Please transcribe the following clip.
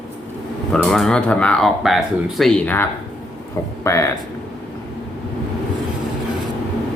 ผลรางวัลงวดถัดมาออก804นะครับ68